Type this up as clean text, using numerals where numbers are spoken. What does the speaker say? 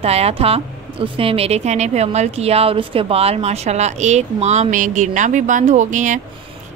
बताया था, उसने मेरे कहने पे अमल किया और उसके बाल माशाल्लाह एक माह में गिरना भी बंद हो गए हैं।